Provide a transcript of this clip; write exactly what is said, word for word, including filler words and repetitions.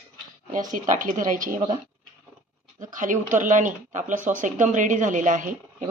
आणि अशी ताटली धरायची. हे बघा, जर खाली उतरला नाही तर आपला सॉस एकदम रेडी झालेला आहे. हे.